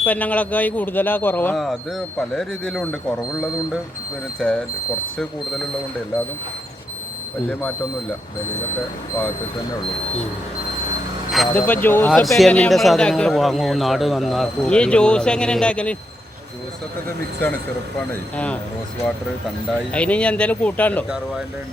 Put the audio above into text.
ഉൽപ്പന്നങ്ങളൊക്കെ കൂടുതലാ കുറവാ? അത് പല രീതിയിലുണ്ട്. കുറവുള്ളതുണ്ട്, പിന്നെ കുറച്ച് കൂടുതലുള്ളതുണ്ട്. എല്ലാതും വലിയ മാറ്റമൊന്നുമില്ല. വിലയിലൊക്കെ പാകത്തിൽ തന്നെ ഉള്ളൂ. ഇതിപ്പോ ജ്യൂസ് RCMന്റെ സാധനങ്ങൾ വാങ്ങൂ, നാട് നന്നാക്കൂ. ഈ ജ്യൂസ് എങ്ങനെ ഉണ്ടാക്കല്? ജ്യൂസൊക്കെ ഇത് മിക്സാണ്, സിറപ്പാണ്, റോസ് വാട്ടർ, തണ്ടായി. അതിന് ഇനി എന്തേലും കൂട്ടാണ്ടോ? കറുവാന്റെ.